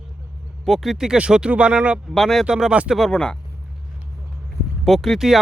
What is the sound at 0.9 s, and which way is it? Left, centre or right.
Speech, centre.